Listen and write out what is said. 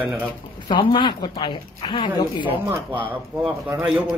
นะครับ ซ้อมมากกว่าต่อย5 ยกอีก ซ้อมมากกว่าครับเพราะว่าตอน5 ยก